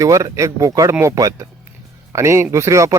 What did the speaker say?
वर एक बोकड मोफत. आणि दुसरी ऑफर.